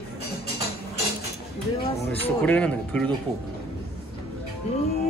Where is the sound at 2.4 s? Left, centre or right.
Centre.